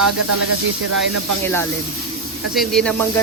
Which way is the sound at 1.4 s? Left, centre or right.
Centre.